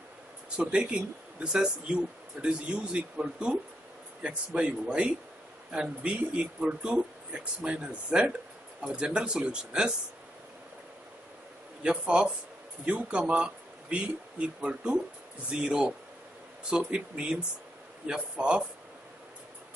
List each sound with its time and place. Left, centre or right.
0.6 s speech: centre
11.8 s speech: centre